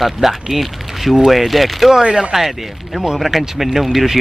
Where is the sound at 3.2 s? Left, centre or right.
Centre.